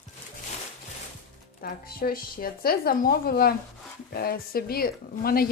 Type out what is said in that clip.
Так, що ще? Це замовила собі. У мене є.